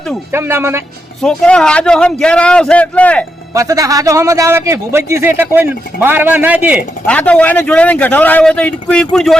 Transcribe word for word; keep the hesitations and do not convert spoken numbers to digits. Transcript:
તું. કેમ ના મને? છોકરો હાજો હમ ઘેર આવ્યો છે એટલે. પછી તો હાજો હમ જ આવે કે ભૂપતજી છે એટલે કોઈ મારવા ના દે. આ તો ઓયને જોડે લઈને ગઢવરાયો હોય તો ઈ ઈ કોણ જોવા?